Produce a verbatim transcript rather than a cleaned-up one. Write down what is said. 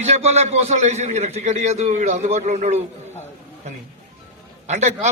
BJP వాళ్ళ పోస్టర్లు వేసి వీళ్ళకి టికెట్ ఇయ్యదు, వీడు అందుబాటులో ఉండడు అని. అంటే.